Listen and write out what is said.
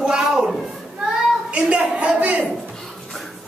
Cloud into heaven.